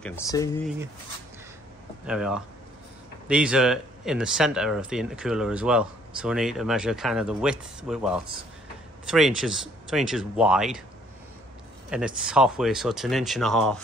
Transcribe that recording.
You can see, there we are. These are in the center of the intercooler as well. So we need to measure kind of the width. Well, it's 3 inches, 3 inches wide, and it's halfway, so it's 1.5 inches.